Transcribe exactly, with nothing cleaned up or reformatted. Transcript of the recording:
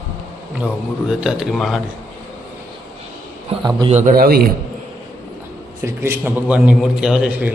જો ગુરુ દત્તાત્રેય મહાદેવ. આ બાજુ આગળ આવીએ, શ્રી કૃષ્ણ ભગવાનની મૂર્તિ આવે છે, શ્રી.